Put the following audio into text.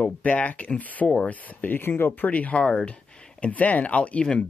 Go back and forth. You can go pretty hard. And then I'll even